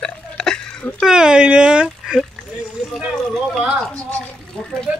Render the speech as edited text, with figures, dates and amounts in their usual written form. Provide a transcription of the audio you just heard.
आईला.